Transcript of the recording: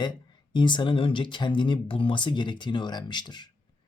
İnsanın önce kendini bulması gerektiğini öğrenmiştir.